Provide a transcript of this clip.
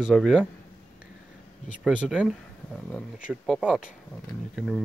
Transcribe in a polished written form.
Over here, just press it in and then it should pop out, and then you can